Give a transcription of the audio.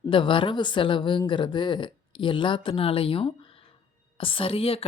இந்த வரவு செலவுங்கிறது எல்லாத்துனாலையும் சரியாக.